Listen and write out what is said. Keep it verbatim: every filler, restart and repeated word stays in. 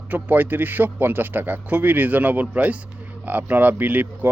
পঁয়ত্রিশশো পঞ্চাশ টাকা, খুবই রিজনেবল প্রাইস। আপনারা বিলিভ।